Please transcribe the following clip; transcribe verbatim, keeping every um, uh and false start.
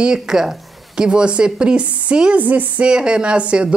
Que você precise ser renascedor.